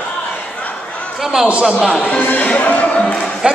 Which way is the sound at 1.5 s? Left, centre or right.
Right.